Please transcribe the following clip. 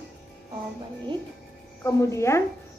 Oh, baik. Kemudian